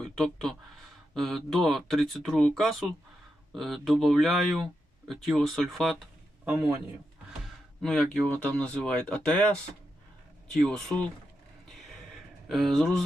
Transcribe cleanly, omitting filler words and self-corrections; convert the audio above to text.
Тобто до 32 касу додаю тіосульфат амонію. Ну, як його там називають, АТС, тіосул.